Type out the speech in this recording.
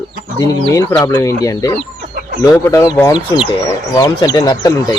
దీనికి main problem ఏంటి అంటే లోపల వామ్స్ ఉంటే, వామ్స్ అంటే నట్టలు ఉంటాయి.